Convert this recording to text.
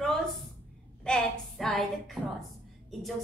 Cross, back side cross. 이쪽.